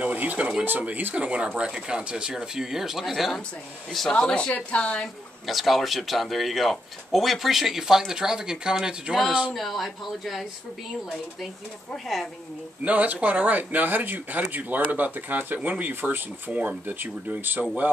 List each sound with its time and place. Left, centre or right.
0.0 s speech: right; by 3.4 s centre
4.1 s a woman's voice: centre
5.5 s speech: centre
9.5 s speech: centre
12.8 s speech: right